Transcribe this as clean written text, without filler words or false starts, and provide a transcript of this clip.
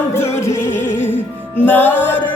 들이 나를.